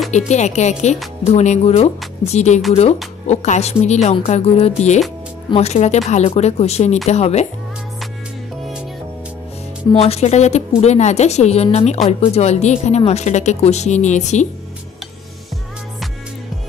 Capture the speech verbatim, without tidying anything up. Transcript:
এতে একে একে ধনে গুঁড়ো, জিরে গুঁড়ো ও কাশ্মীরি লঙ্কার গুঁড়ো দিয়ে মশলাটাকে ভালো করে কষিয়ে নিতে হবে। মশলাটা যাতে পুড়ে না যায় সেই জন্য আমি অল্প জল দিয়ে এখানে মশলাটাকে কষিয়ে নিয়েছি।